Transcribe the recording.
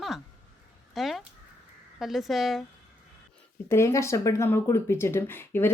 കല്ലുസേ, ഇത്രയും കഷ്ടപ്പെട്ട് നമ്മൾ കുളിപ്പിച്ചിട്ടും ഇവർ.